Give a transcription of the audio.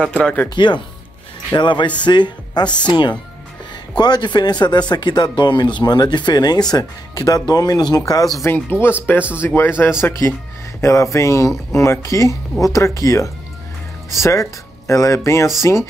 Catraca aqui, ó, ela vai ser assim, ó. Qual a diferença dessa aqui da Dominus, mano? A diferença é que da Dominus, no caso, vem duas peças iguais a essa aqui. Ela vem uma aqui, outra aqui, ó. Certo? Ela é bem assim.